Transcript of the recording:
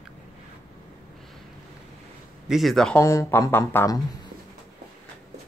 This is the Hong Pam Pam Pam.